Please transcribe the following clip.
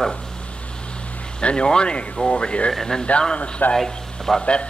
Then your awning can go over here, and then down on the sides, about that.